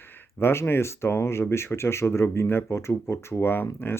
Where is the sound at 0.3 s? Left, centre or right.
Left.